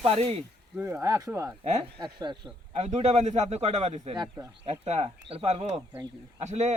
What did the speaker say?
পারি? 100 বার। হ্যাঁ? 100 100। আমি দুইটা বাঁধেছি, আপনি কয়টা বাঁধেছেন? একটা। একটা। তাহলে পারবো? Thank you. আসলে।